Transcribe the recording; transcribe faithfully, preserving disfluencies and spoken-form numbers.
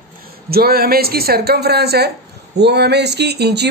जो हमें इसकी सरकमफ्रेंस है वो हमें इसकी इंची।